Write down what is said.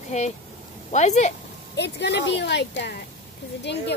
Okay. Why is it? It's gonna be like that because it didn't get.